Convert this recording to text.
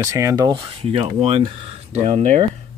This handle, you got one down there.